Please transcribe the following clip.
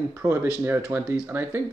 Prohibition era 20s, and I think